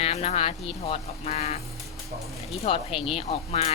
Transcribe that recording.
ำนะคะ ที่ถอดออกมา ที่ถอดแผงนี้ออกมา